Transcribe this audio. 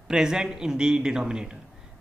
present in the denominator.